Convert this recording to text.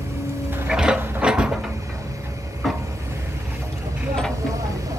(no speech)